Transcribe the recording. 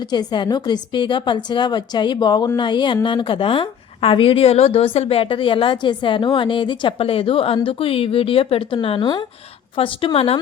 చేశాను. క్రిస్పీగా పల్చగా వచ్చాయి, బాగున్నాయి అన్నాను కదా. ఆ వీడియోలో దోశల బ్యాటర్ ఎలా చేశాను అనేది చెప్పలేదు, అందుకు ఈ వీడియో పెడుతున్నాను. ఫస్ట్ మనం